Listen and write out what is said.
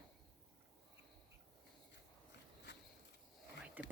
Давайте.